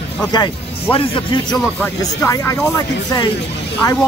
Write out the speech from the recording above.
Okay, what does the future look like? All I can say, I won't.